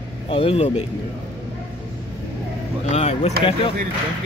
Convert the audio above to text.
Oh, there's a little bit here. All right, with ketchup.